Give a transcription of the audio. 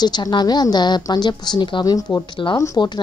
சன்னாவே அந்த மஞ்சள் பூசணிக்காவையும் போட்டுடலாம். போட்டு.